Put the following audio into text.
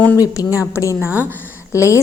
வைப்பீங்க அப்படின்னா.